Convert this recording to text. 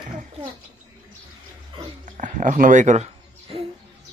এখন বাই কর।